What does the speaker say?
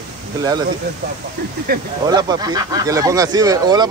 Que le hable así. Hola, papi. Que le ponga así, ve. Hola.